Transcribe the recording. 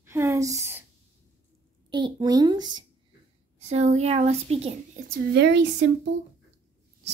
Has 8 wings. So yeah, let's begin. It's very simple.